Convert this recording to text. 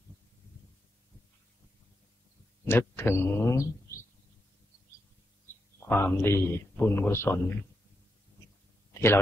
นึกถึง ความดีบุญกุศล ที่เรา